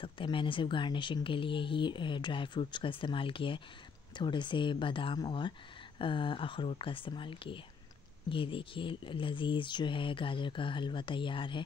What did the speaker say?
सकते हैं। मैंने सिर्फ गार्निशिंग के लिए ही ड्राई फ्रूट्स का इस्तेमाल किया है, थोड़े से बादाम और अखरोट का इस्तेमाल किया है। ये देखिए लजीज जो है गाजर का हलवा तैयार है।